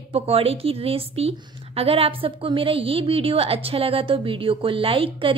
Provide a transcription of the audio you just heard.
पकौड़े की रेसिपी। अगर आप सबको मेरा ये वीडियो अच्छा लगा तो वीडियो को लाइक करिए।